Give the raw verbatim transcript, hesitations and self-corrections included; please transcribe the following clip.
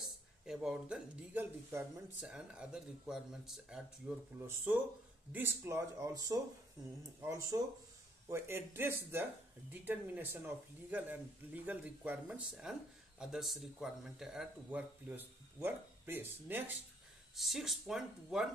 About the legal requirements and other requirements at your place. So this clause also also address the determination of legal and legal requirements and others requirement at workplace. Workplace. Next, six point one.